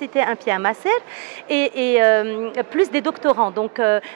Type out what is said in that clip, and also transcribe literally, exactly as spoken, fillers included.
Un pied un master et, et euh, plus des doctorants. Donc. Euh,